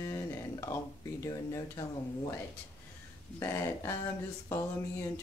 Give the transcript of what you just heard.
And I'll be doing no telling what. But just follow me into